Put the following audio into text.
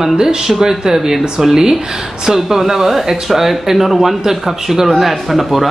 வந்து சுகர் தேவை என்று சொல்லி. ஸோ இப்போ வந்து அவள் எக்ஸ்ட்ரா இன்னொரு 1/3 கப் சுகர் வந்து ஆட் பண்ண போகிறா.